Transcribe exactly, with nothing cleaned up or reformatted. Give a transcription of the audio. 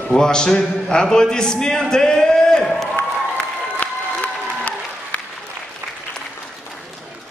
Ваши аплодисменты!